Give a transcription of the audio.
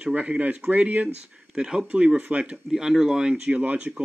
To recognize gradients that hopefully reflect the underlying geological